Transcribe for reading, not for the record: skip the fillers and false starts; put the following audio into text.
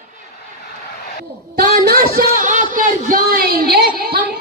तानाशाह आकर जाएंगे, हम।